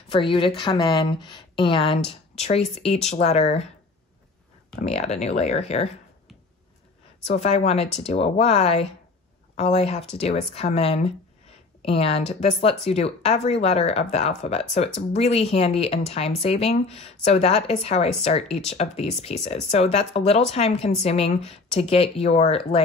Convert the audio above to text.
for you to come in and trace each letter. Let me add a new layer here. So if I wanted to do a Y, all I have to do is come in, and this lets you do every letter of the alphabet. So it's really handy and time saving. So that is how I start each of these pieces. So that's a little time consuming to get your